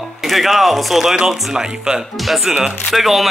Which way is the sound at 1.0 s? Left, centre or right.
Centre.